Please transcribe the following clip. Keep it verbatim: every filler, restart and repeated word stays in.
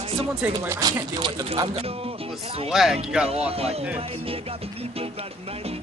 Someone take him away. I can't deal with them. I'm With swag, you gotta walk like this.